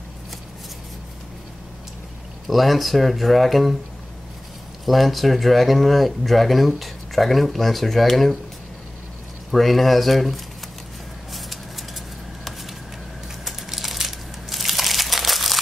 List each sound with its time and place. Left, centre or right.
2.4 s speech: centre
4.8 s speech: centre
9.5 s speech: centre
11.3 s a sound: centre
13.5 s crushing: centre